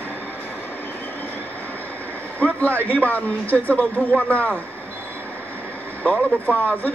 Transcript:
Quyết lại ghi bàn trên sân vận động Thuwana. Đó là một pha dứt.